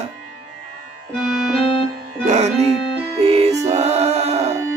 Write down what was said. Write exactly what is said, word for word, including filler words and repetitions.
ధ ని రి సా.